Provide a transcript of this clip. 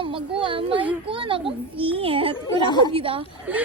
Magua, may kuwan ako fit. Kuna ko dida.